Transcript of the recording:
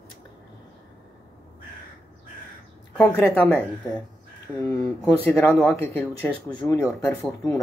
Concretamente, considerando anche che Lucescu Junior per fortuna